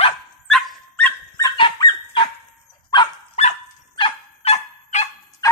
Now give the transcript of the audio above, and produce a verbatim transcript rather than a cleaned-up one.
(no speech)